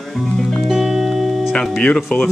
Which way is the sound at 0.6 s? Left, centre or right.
Centre.